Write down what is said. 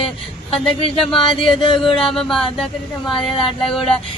మందకృష్ణ మాదిగతో కూడా, మందకృష్ణ మాదిగ దాంట్లో కూడా.